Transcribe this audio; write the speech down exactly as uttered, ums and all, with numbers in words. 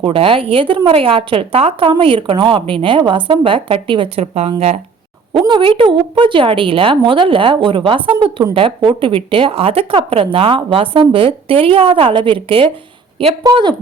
கூட எதிர்மறை ஆற்றல் தாக்காம இருக்கணும் அப்படின்னு வசம்பை கட்டி வச்சிருப்பாங்க. உங்கள் வீட்டு உப்பு ஜாடியில் முதல்ல ஒரு வசம்பு துண்டை போட்டுவிட்டு அதுக்கப்புறம் தான் வசம்பு தெரியாத அளவிற்கு எப்போதும்.